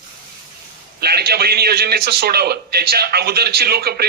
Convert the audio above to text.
लाडक्या बहीण योजनेचं सोडावं, त्याच्या अगोदरची लोकप्रिय.